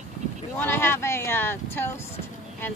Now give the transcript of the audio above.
We want to have a toast and